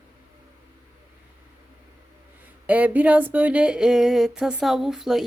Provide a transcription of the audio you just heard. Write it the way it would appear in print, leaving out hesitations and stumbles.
Biraz böyle tasavvufla